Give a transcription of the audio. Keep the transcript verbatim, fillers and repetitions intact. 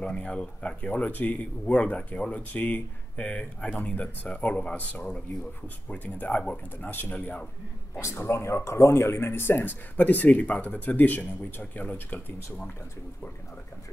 Archaeology, world archaeology. Uh, I don't mean that uh, all of us or all of you who's working in the, I work internationally are post-colonial or colonial in any sense, but it's really part of a tradition in which archaeological teams from one country would work in other countries.